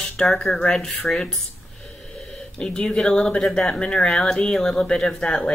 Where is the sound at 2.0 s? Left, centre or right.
Centre.